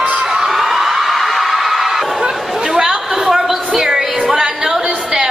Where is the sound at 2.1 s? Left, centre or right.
Right.